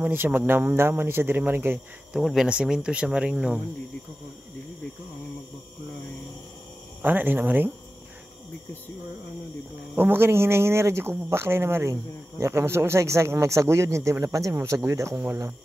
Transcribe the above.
Ni siya magnamnaman ni siya diri, Maring, kay tungod ba na semento siya, Maring, no. Dili ka ang magbaklay. Ana din na, Maring? Because you are ano, di ba? O mo ganing hinay-hinay ra jud ko baklay na, Maring. Ya kay musuol sa magsaguyod ni napansin mo saguyod akong wala.